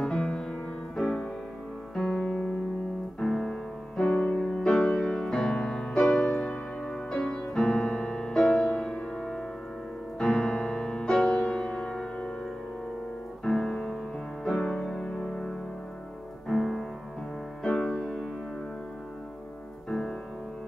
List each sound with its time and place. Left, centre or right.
0.0 s music: centre
4.6 s music: centre
6.4 s music: centre
13.4 s music: centre
19.9 s music: centre